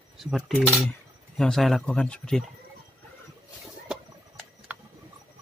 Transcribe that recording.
Seperti yang saya lakukan seperti ini.